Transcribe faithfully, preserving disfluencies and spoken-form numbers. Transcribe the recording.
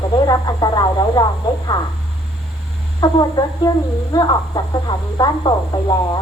จะได้รับอันตรายร้ายแรงได้ค่ะ ขบวนรถเที่ยวนี้เมื่อออกจากสถานีบ้านโป่งไปแล้ว